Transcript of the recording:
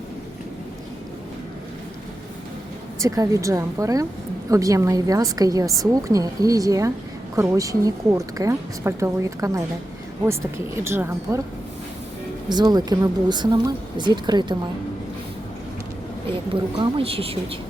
Цікаві джемпери, об'ємної в'язки, є сукні і є крочені куртки з пальтової тканини. Ось такий джемпер з великими бусинами, з відкритими якби руками чуть-чуть.